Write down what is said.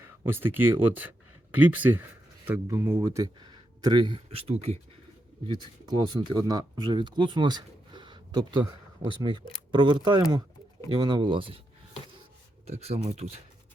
Ось такі от кліпси, так би мовити, три штуки відклоцнути, одна вже відклоцнулась. Тобто ось ми їх провертаємо, і вона вилазить. Так само і тут.